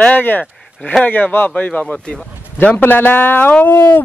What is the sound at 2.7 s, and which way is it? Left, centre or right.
Speech, left.